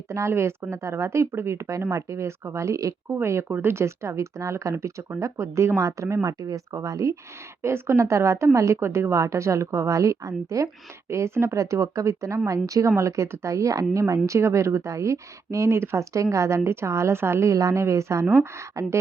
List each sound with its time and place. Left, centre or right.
0.1 s a woman's voice: right
3.1 s speech: right
3.5 s a woman's voice: right
7.6 s a woman's voice: right
11.1 s a woman's voice: right
17.4 s a woman's voice: right